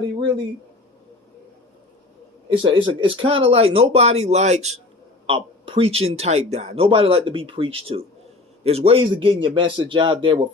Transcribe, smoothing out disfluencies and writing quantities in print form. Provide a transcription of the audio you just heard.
Really, it's kind of like nobody likes a preaching type guy. Nobody like to be preached to. There's ways of getting your message out there.